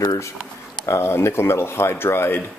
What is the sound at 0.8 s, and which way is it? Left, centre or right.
Speech, left.